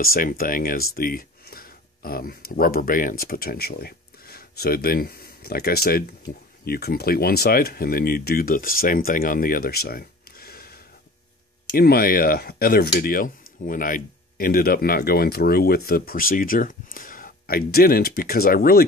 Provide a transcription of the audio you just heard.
The same thing as the rubber bands potentially. So then, like I said, you complete one side and then you do the same thing on the other side. In my other video, when I ended up not going through with the procedure, I didn't because I really